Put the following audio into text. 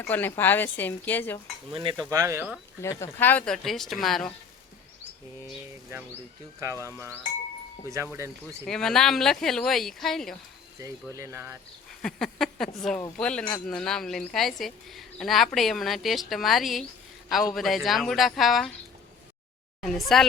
કોને ભાવે છે એમ કહેજો. મને તો ભાવે હો. લ્યો તો ખાવ તો ટેસ્ટ મારો. એક જાંબુડું ક્યું ખાવામાં? કોઈ જાંબુડાને પૂછી. એમાં નામ લખેલું હોય એ ખાઈ લ્યો. જય ભોલેનાથ. જો ભોલેનાથનું નામ લઈને ખાય છે અને આપણે હમણાં ટેસ્ટ મારીએ. આવો બધા જાંબુડા ખાવા અને ચાલો.